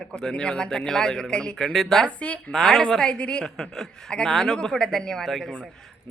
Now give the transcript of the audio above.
ಕೊಟ್ಟಿದ್ದೀರಿ. ಧನ್ಯವಾದ, ನಮ್ಮಂಥ ಕಲಾವಿದರ ಧನ್ಯವಾದಗಳು ಮೇಡಮ್. ಕೈಲಿ ಖಂಡಿತ ಬರ್ಸಿ ನಾನು ಆಡಿಸ್ತಾ ಇದ್ದೀರಿ. ಹಾಗಾಗಿ ನಿಮಗೂ ಕೂಡ ಧನ್ಯವಾದಗಳು Thank you madam. Sir.